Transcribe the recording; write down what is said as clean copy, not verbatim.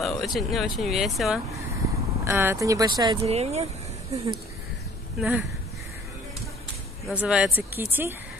Очень-очень весело. Это небольшая деревня. Да. Называется Кити.